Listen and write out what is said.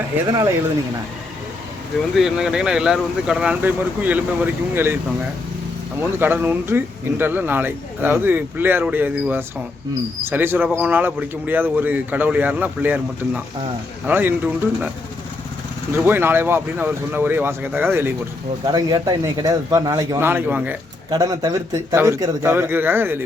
எதனால் எழுதுனீங்கண்ணா? இது வந்து என்ன கேட்டிங்கன்னா, எல்லாரும் வந்து கடன் அன்பை மறுக்கும் எலும்பை மறிக்கும் எழுதியிருப்பாங்க. நம்ம வந்து கடன் ஒன்று இன்றல்ல நாளை, அதாவது பிள்ளையாருடைய இது வாசகம். சனீஸ்வர பகவானால் பிடிக்க முடியாத ஒரு கடவுள் யாருன்னா பிள்ளையார் மட்டும்தான். அதனால் இன்று ஒன்று இன்று போய் நாளை வா அப்படின்னு அவர் சொன்ன ஒரே வாசகத்தாக அதை எழுதி போட்டிருக்கு. ஓ, கடன் கேட்டால் இன்னைக்கு கிடையாதுப்பா, நாளைக்கு வாங்க. நாளைக்கு வாங்க. கடனை தவிர்க்கிறதுக்காக. தவிர்க்கிறதுக்காக எழுதி.